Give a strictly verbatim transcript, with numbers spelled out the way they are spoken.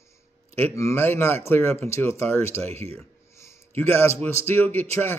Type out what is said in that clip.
It may not clear up until Thursday here. You guys will still get track.